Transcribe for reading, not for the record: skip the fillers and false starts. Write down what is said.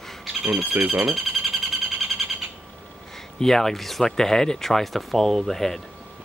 When it stays on it? Yeah, like if you select the head, it tries to follow the head.